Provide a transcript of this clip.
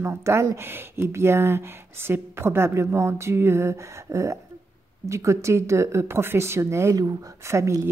Mentale, eh bien, c'est probablement dû du côté de professionnel ou familial.